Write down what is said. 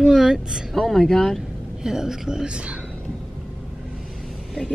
Once. Oh my God. Yeah, that was close.